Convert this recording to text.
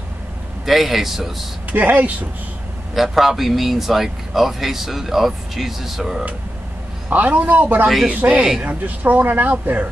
De Jesus. De Jesus. That probably means like of Jesus, of Jesus, or... I don't know, but I'm just saying. I'm just throwing it out there.